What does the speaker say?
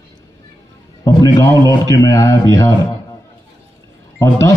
अपने गांव लौट के मैं आया बिहार, और 10